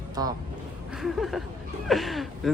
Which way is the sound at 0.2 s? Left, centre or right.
Centre.